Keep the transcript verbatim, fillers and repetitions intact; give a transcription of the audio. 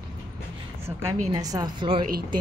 So kami nasa floor eighteen.